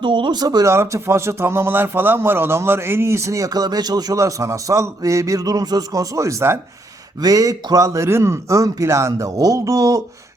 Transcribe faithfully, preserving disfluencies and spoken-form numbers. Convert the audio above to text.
Olursa böyle Arapça, Farsça tamlamalar falan var. Adamlar en iyisini yakalamaya çalışıyorlar. Sanatsal bir durum söz konusu o yüzden. Ve kuralların ön planda olduğu.